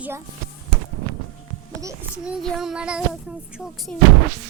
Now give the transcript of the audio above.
Bir de isminizi yorumlara yazarsanız çok sevinirim.